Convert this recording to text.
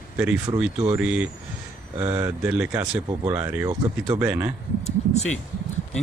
Per i fruitori delle case popolari, ho capito bene? Sì.